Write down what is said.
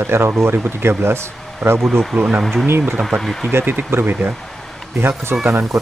Error 2013, Rabu 26 Juni bertempat di tiga titik berbeda, pihak Kesultanan.